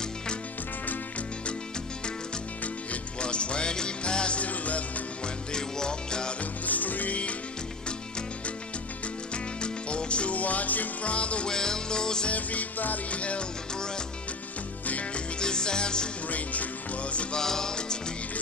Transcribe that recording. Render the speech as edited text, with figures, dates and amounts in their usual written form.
It was 20 past 11 when they walked out in the street. Folks were watching from the windows, everybody held their breath. They knew this handsome ranger was about to meet his